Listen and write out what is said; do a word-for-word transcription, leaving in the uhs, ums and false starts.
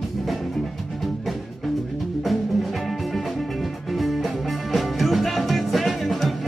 You got me singing the